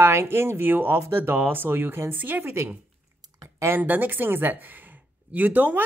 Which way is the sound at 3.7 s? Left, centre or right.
Right.